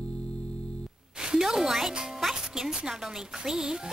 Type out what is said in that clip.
Know what? My skin's not only clean,